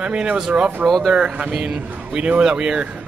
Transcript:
I mean, it was a rough road there. I mean, we knew that we were